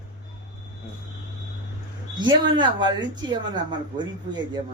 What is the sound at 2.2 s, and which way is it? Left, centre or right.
Speech, centre.